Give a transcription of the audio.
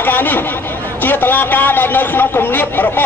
ការនេះជាតុលាការដែលនៅក្នុងគំនាបរបស់